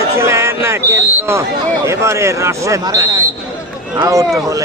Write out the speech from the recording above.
ছিলেন, কিন্তু এবারে রাশেদ আউট হলেন।